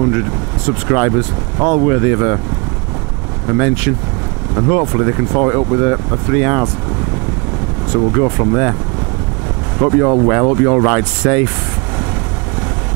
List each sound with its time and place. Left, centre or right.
0.1 s speech: right
3.4 s speech: right
7.9 s speech: right
9.8 s speech: right